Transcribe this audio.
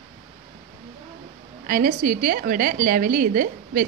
അതിനെ ഷീറ്റ് ഇവിടെ ലെവൽ ചെയ്ത്.